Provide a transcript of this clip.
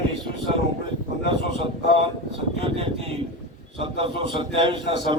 ઈસવીસન 1557 77થી 1727ના સમય.